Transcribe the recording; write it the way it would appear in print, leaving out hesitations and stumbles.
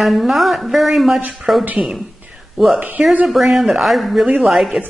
And not very much protein. Look, here's a brand that I really like. It's